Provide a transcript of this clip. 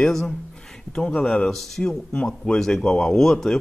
Beleza? Então, galera, se uma coisa é igual a outra, eu